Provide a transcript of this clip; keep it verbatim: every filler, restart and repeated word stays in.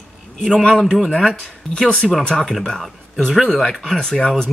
You know, while I'm doing that, you'll see what I'm talking about. It was really like, honestly, I was